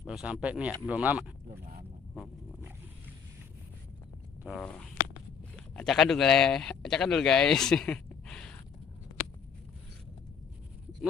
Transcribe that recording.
Baru sampai nih ya, belum lama. Belum lama. Oh, belum lama. Tuh. Acakan dulu guys.